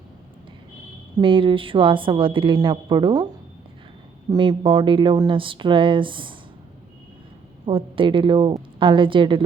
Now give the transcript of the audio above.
మీరు శ్వాస వదిలినప్పుడు మీ బాడీలో ఉన్న స్ట్రెస్, ఒత్తిడులు, అలజడులు.